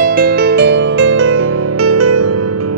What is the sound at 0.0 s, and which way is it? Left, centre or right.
Music, right.